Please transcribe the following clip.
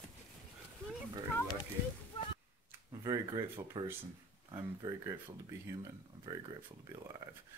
I'm very lucky. I'm a very grateful person. I'm very grateful to be human. I'm very grateful to be alive.